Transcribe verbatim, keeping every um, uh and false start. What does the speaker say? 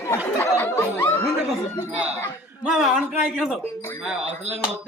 म्हणजे कसं? हा. माझ्या भावानं काय केलं? माझ्या भावाचं लग्न होत.